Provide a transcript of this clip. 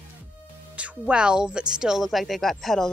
12 that still look like they've got petals